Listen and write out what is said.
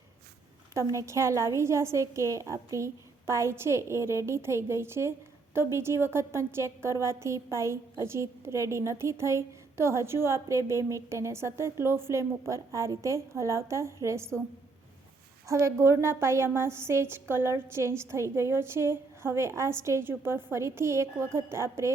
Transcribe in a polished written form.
તમને ખ્યાલ આવી જશે કે આપણી પાઈ છે એ રેડી થઈ ગઈ છે. તો બીજી વખત પણ ચેક કરવાથી પાઈ હજી રેડી નથી થઈ, તો હજુ આપણે 2 મિનિટ તેને સતત લો ફ્લેમ ઉપર આ રીતે હલાવતા રહેશું. હવે ગોળના પાયામાં સેજ કલર ચેન્જ થઈ ગયો છે. હવે આ સ્ટેજ ઉપર ફરીથી એક વખત આપણે